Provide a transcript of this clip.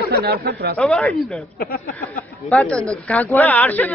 არ ხართ რას? აბა რა გინდა? ბატონო, გაგვარკვიეთ.